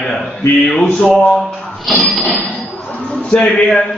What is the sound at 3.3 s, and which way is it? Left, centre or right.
Speech, centre.